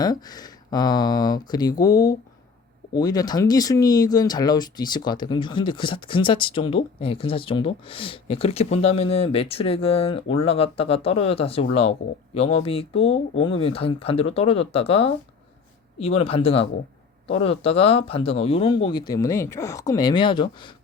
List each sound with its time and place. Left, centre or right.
0.0 s speech: centre